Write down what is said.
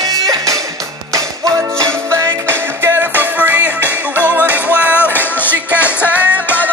What you think you get it for free? The woman is wild, she can't tame by the.